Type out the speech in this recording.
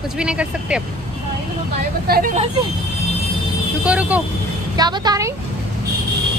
कुछ भी नहीं कर सकते अब। बाय बता रहे। रुको रुको, क्या बता रही?